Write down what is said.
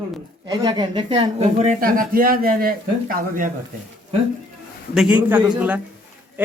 এই দেখেন, দেখছেন উপরে টাকা দিয়া কাগজ দিয়া করছে। দেখি কাগজগুলা।